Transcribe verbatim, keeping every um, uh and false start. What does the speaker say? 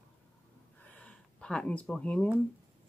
Patton's Bohemian.